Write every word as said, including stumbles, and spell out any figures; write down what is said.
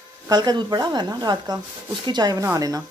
कल का दूध पड़ा हुआ है ना रात का, उसकी चाय बना लेना।